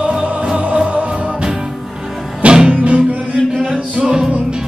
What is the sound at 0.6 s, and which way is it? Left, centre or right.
Music, right.